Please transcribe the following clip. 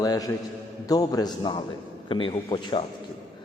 Належить, добре знали книгу початків.